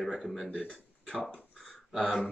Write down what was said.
Recommended cup.